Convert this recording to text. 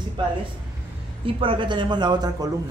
Principales. Y por acá tenemos la otra columna.